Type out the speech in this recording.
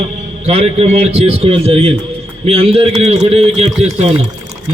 కార్యక్రమాన్ని చేసుకోవడం జరిగింది. మీ అందరికీ నేను ఒకటే విజ్ఞప్తి చేస్తా ఉన్నా.